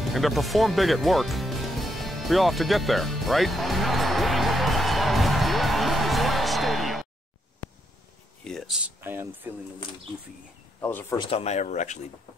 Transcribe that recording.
And to perform big at work, we all have to get there, right? Yes, I am feeling a little goofy. That was the first time I ever actually